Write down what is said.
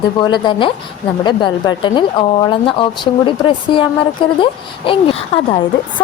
അതുപോലെ തന്നെ നമ്മുടെ ബെൽ ബട്ടണിൽ ഓൾ എന്ന ഓപ്ഷൻ കൂടി പ്രസ് ചെയ്യാൻ മറക്കരുത്. എങ്കിൽ അതായത്.